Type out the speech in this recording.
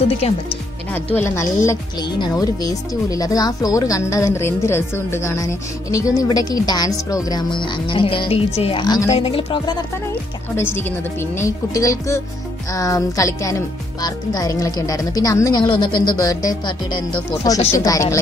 ആസ്വദിക്കാൻ പറ്റും. പിന്നെ അതുമല്ല, നല്ല ക്ലീനാണ്, ഒരു വേസ്റ്റ് പോലും ഇല്ല. അത് ആ ഫ്ലോർ കണ്ടാൽ തന്നെ എന്ത് രസമുണ്ട് കാണാൻ. എനിക്കൊന്നും ഇവിടേക്ക് ഈ ഡാൻസ് പ്രോഗ്രാം അങ്ങനെയൊക്കെ DJ അങ്ങനത്തെ എന്തെങ്കിലും പ്രോഗ്രാം നടത്താനായിരിക്കാം അവിടെ വെച്ചിരിക്കുന്നത്. പിന്നെ ഈ കുട്ടികൾക്ക് കളിക്കാനും പാർക്കും കാര്യങ്ങളൊക്കെ ഉണ്ടായിരുന്നു. പിന്നെ അന്ന് ഞങ്ങൾ വന്നപ്പോൾ എന്തോ ബർത്ത്ഡേ പാർട്ടിയുടെ എന്തോ ഫോട്ടോഷൂട്ടും കാര്യങ്ങളൊക്കെ.